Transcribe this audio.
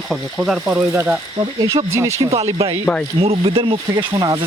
খোঁজে, খোঁজার পর ওই জায়গা। তবে এইসব জিনিস কিন্তু আলিফ ভাই মুরব্বীদের মুখ থেকে শোনা যে।